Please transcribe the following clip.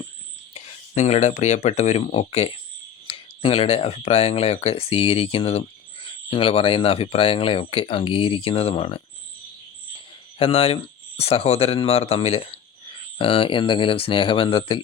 നിങ്ങളുടെ പ്രിയപ്പെട്ടവരും ഒക്കെ നിങ്ങളുടെ അഭിപ്രായങ്ങളെയൊക്കെ സ്വീകരിക്കുന്നതും നിങ്ങൾ പറയുന്ന അഭിപ്രായങ്ങളെയൊക്കെ അംഗീകരിക്കുന്നതുമാണ്. എന്നാലും സഹോദരന്മാർ തമ്മിൽ എന്തെങ്കിലും സ്നേഹബന്ധത്തിൽ.